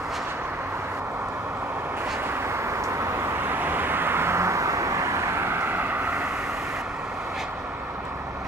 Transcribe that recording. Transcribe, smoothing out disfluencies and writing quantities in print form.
(no speech)